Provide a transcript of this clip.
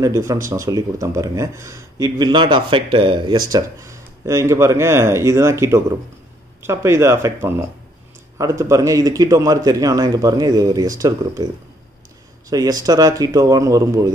Difference நான் சொல்லி கொடுத்தேன் பாருங்கள். It will not affect ester. இங்கே பாருங்கள், இதுதான் keto group. So அப்போ இதை அஃபெக்ட் பண்ணும். அடுத்து பாருங்கள், இது கீட்டோ மாதிரி தெரியும், ஆனால் இங்கே பாருங்கள், இது ஒரு எஸ்டர் குரூப் இது. ஸோ எஸ்டரா கீட்டோவான்னு வரும்பொழுது.